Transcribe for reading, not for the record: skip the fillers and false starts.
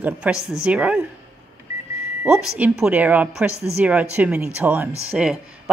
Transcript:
Got to press the 0. Oops, input error. I pressed the 0 too many times. Yeah.